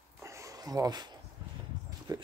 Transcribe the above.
A lot of bits.